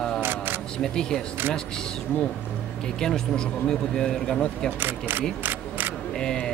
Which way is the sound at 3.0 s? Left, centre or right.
Centre.